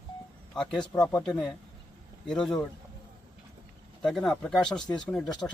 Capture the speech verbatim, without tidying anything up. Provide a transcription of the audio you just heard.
ఆ కేసు ప్రాపర్టీని ఈరోజు తగిన ప్రికాషన్స్ తీసుకుని డిస్ట్రక్షన్.